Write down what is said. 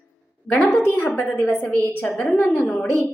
ಗಣಪತಿ ಹಬ್ಬದ ದಿವಸವೇ ಚಂದ್ರನನ್ನು ನೋಡಿ.